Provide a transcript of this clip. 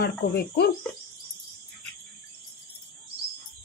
ಮಾಡ್ಕೋಬೇಕು.